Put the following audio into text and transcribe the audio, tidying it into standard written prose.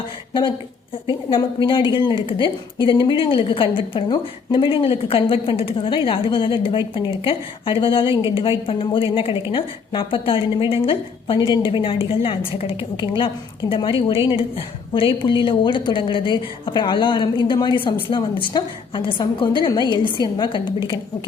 நமக்கு வினாடிகள்னு இருக்குது. இதை நிமிடங்களுக்கு கன்வெர்ட் பண்ணணும். நிமிடங்களுக்கு கன்வெர்ட் பண்ணுறதுக்காக தான் இதை 60ஆல் டிவைட் பண்ணியிருக்கேன். 60ஆல் இங்கே டிவைட் பண்ணும்போது என்ன கிடைக்குன்னா 46 நிமிடங்கள் 12 வினாடிகள்னு ஆன்சர் கிடைக்கும். ஓகேங்களா? இந்த மாதிரி ஒரே புள்ளியில் ஓட தொடங்குறது, அப்புறம் அலாரம், இந்த மாதிரி சம்ஸ்லாம் வந்துச்சுன்னா அந்த சம்க்கு வந்து நம்ம எல்சிஎம் தான் கண்டுபிடிக்கணும். ஓகே.